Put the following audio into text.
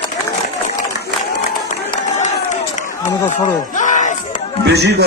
বেশি।